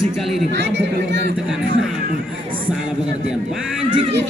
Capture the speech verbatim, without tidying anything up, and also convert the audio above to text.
Kali ini mampu keluar dari tekanan, namun salah pengertian. Panji kembali.